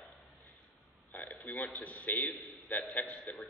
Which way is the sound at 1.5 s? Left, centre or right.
Left.